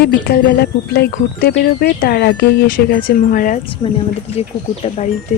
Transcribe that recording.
বিকালবেলা পুপলাই ঘুরতে বেরোবে, তার আগেই এসে গেছে মহারাজ, মানে আমাদের যে কুকুরটা বাড়িতে।